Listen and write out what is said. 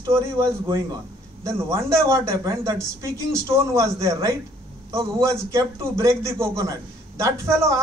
Story was going on. Then one day what happened, that speaking stone was there, right? Who was kept to break the coconut. That fellow